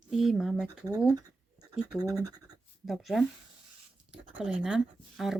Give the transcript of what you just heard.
I mamy tu i tu. Dobrze. Kolejne.